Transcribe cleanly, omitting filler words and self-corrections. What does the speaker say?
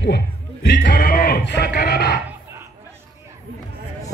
Ikarabo sakaraba.